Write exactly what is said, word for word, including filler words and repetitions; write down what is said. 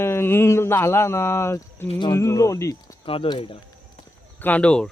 নালা না নদী? কাঁদর এটা। কাঁদর।